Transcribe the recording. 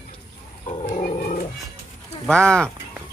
বা।